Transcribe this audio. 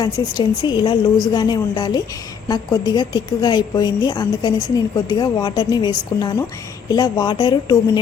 Consistency ఇలా లూజ్గానే ఉండాలి. నాకు కొద్దిగా థిక్గా అయిపోయింది, అందుకనేసి నేను కొద్దిగా వాటర్ని వేసుకున్నాను. ఇలా వాటరు 2 మినిట్స్.